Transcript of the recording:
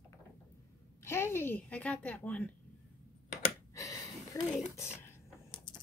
Hey, I got that one. Great.